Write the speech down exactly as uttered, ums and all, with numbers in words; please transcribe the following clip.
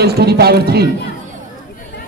To the power three.